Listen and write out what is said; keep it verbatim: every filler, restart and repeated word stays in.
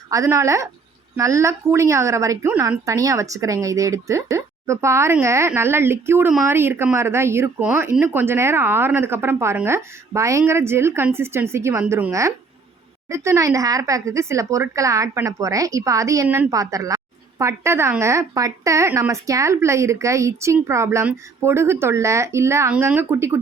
அதனால நல்லா கூலிங் ஆகிற வரைக்கும் நான் தனியாக வச்சுக்கிறேங்க இதை எடுத்து. இப்போ பாருங்கள், நல்லா லிக்யூடு மாதிரி இருக்க மாதிரி தான் இருக்கும். இன்னும் கொஞ்சம் நேரம் ஆறுனதுக்கப்புறம் பாருங்கள், பயங்கர ஜெல் கன்சிஸ்டன்சிக்கு வந்துருங்க. அடுத்து நான் இந்த ஹேர் பேக்குக்கு சில பொருட்களை ஆட் பண்ண போகிறேன். இப்போ அது என்னன்னு பார்த்துடலாம். பட்டை தாங்க. பட்டை நம்ம ஸ்கேல்பில் இருக்க இச்சிங் ப்ராப்ளம், பொடுகு தொல்லை, இல்லை அங்கங்கே குட்டி குட்டி.